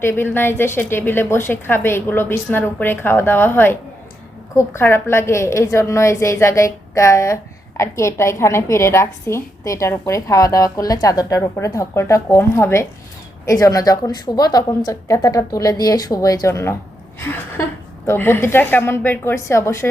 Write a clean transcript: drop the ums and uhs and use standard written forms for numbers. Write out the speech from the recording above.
Table নাই যে সে টেবিলে বসে খাবে, এগুলো বিছনার উপরে খাওয়া দাওয়া হয়, খুব খারাপ লাগে। এই জন্য এই যে এই জায়গায় আর কি এটা এখানে পেরে রাখছি, তো এটার উপরে খাওয়া দাওয়া করলে চাদরটার উপরে ধকলটা কম হবে। এই জন্য যখন শুবো তখন কাঁথাটা তুলে দিয়ে শুবো, এই জন্য। তো বুদ্ধিটা কেমন বের করছি অবশ্যই।